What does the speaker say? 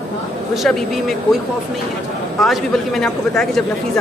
बुशरा बीबी में कोई खौफ नहीं है। आज भी बल्कि मैंने आपको बताया कि जब नफीस।